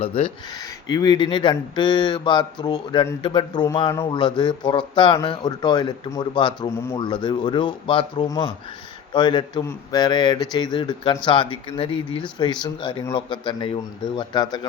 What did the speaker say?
ഉള്ളത്. ഈ വീടിന് രണ്ട് ബെഡ്റൂമാണ് ഉള്ളത്. പുറത്താണ് ഒരു ടോയ്ലറ്റും ഒരു ബാത്റൂമും ഉള്ളത്. ഒരു ബാത്റൂം ടോയ്ലറ്റും വേറെ ആഡ് ചെയ്ത് എടുക്കാൻ സാധിക്കുന്ന രീതിയിൽ സ്പേസും കാര്യങ്ങളൊക്കെ തന്നെയുണ്ട്. വറ്റാത്ത.